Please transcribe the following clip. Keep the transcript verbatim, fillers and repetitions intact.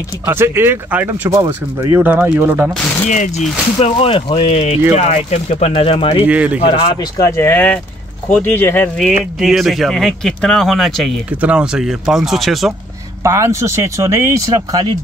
अच्छा एक आइटम छुपा हुआ इसके अंदर, ये उठाना, ये वाला उठाना, ये जी छुपे, ओए होए क्या आइटम के ऊपर नजर मारी। ये देखिए, और आप इसका जो है खुद ही जो है रेट देख सकते हैं कितना होना चाहिए, कितना होना चाहिए, पाँच सौ छह सौ, पाँच सौ छह सौ नहीं, सिर्फ खाली।